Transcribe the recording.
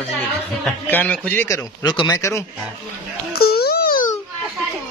कान में खुजली करूं? रुको मैं करूं। हाँ।